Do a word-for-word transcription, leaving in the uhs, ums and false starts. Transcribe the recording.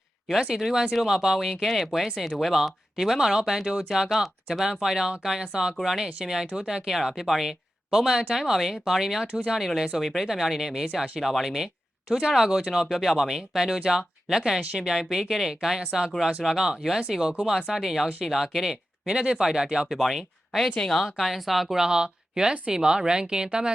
U F C သုံးရာ့တစ်ဆယ်မှာပါဝင်ခဲ့တဲ့ပွဲစဉ်တစ်ပွဲပါ။ဒီပွဲမှာတော့ပန်တိုဂျာကဂျပန်ဖိုက်တာကိုင်အစာကူရာနဲ့ယှဉ်ပြိုင်ထိုးသတ်ခဲ့ရတာဖြစ်ပါတယ်။ပုံမှန်အတိုင်းပါပဲ။ဘာတွေများထူးခြားနေလို့လဲဆိုပြီးပရိသတ်များအနေနဲ့မေးစရာရှိလာပါလိမ့်မယ်။ထူးခြားတာကိုကျွန်တော်ပြောပြပါမယ်။ပန်တိုဂျာလက်ခံယှဉ်ပြိုင်ပေးခဲ့တဲ့ကိုင်အစာကူရာဆိုတာက U F C ကိုခုမှစတင်ရောက်ရှိလာခဲ့တဲ့ Minute Fighter တယောက်ဖြစ်ပါတယ်။အဲဒီအချိန်ကကိုင်အစာကူရာဟာ U F C မှာ ranking သတ်မှတ်